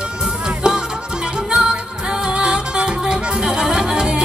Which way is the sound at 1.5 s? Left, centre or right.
Centre.